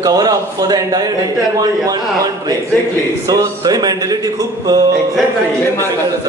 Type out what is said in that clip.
Cover up for the entire day. Entire day, one train. Exactly. So थंय mentality खूप. Exactly.